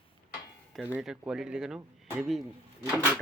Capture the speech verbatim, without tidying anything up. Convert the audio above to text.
ক্যাবিনেটের কোয়ালিটি দেখে নাও, heavy heavy মোটা।